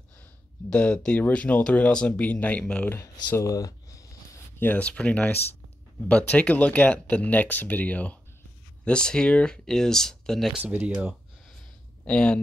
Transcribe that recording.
The original 3000B night mode. So yeah, it's pretty nice. But take a look at the next video. This here is the next video. And